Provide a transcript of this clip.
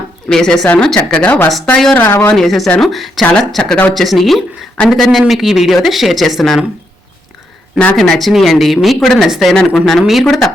వేసేసాను. చక్కగా వస్తాయో రావో అని వేసేసాను. చాలా చక్కగా వచ్చేసినాయి. అందుకని నేను మీకు ఈ వీడియో అయితే షేర్ చేస్తున్నాను. నాకు నచ్చినాయండి, మీకు కూడా నచ్చుతాయని అనుకుంటున్నాను. మీరు కూడా.